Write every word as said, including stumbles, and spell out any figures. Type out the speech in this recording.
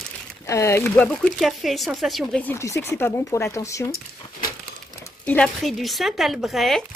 Euh, il boit beaucoup de café, Sensation Brésil, tu sais que c'est pas bon pour la tension. Il a pris du Saint-Albray.